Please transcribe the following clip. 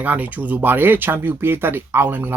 ကနေကြိုဆိုပါတယ်။ ချန်ပီယံပရိသတ်တွေအားလုံးမင်္ဂလာ။